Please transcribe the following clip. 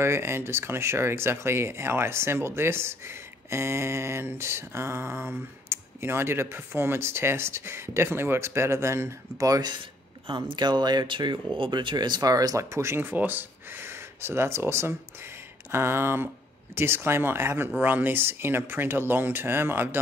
And just kind of show exactly how I assembled this. And you know, I did a performance test. Definitely works better than both Galileo 2 or Orbiter 2 as far as like pushing force. So that's awesome. Disclaimer, I haven't run this in a printer long term.